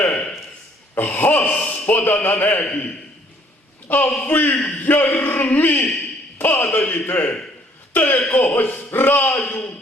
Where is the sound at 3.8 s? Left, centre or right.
Left.